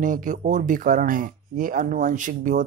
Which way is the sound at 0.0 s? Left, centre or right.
Right.